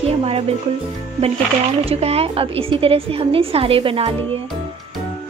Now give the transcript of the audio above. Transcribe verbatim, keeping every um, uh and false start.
ये हमारा बिल्कुल बनके तैयार हो चुका है। अब इसी तरह से हमने सारे बना लिए हैं।